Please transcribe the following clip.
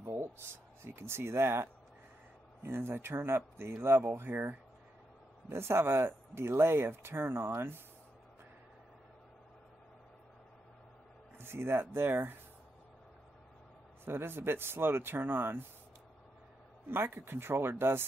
Volts, so you can see that. And as I turn up the level here, it does have a delay of turn on. See that there. So it is a bit slow to turn on. The microcontroller does